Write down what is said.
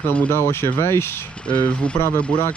Nam udało się wejść w uprawę buraka.